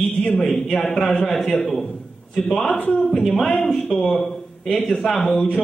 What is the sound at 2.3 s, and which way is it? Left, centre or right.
A woman's voice, centre.